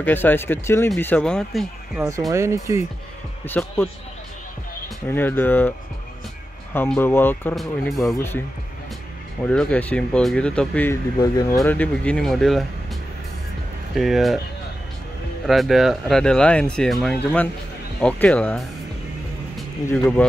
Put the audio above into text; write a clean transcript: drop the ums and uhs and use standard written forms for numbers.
Pakai size kecil nih bisa banget nih. Langsung aja nih cuy, disekut. Ini ada Humble Walker. Oh, ini bagus sih. Modelnya kayak simple gitu, tapi di bagian luarnya dia begini modelnya. Kayak rada lain sih emang, cuman oke lah. Ini juga.